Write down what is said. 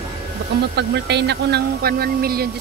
Baka mapagmultayin ako ng 1 million.